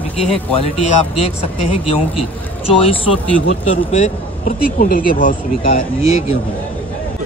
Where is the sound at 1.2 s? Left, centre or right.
Centre.